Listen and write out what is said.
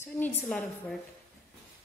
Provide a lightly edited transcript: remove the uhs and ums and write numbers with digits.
So it needs a lot of work.